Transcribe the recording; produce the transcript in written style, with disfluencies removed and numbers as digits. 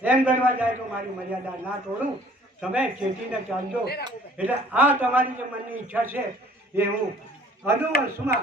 એમ કરવા જાય તો મારી મર્યાદા ના તોડું, તમે ચેતીને ચાલજો. એટલે આ તમારી જે મનની ઈચ્છા છે એ હું અનુવંશમાં.